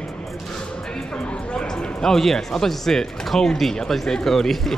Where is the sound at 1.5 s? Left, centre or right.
Left.